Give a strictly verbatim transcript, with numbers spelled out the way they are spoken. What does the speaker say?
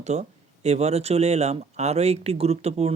তো এবারও চলে এলাম আরও একটি গুরুত্বপূর্ণ।